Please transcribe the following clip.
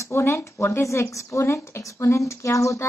Exponent, what is exponent? Exponent क्या होता